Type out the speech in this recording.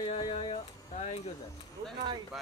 Thank you sir. Good night.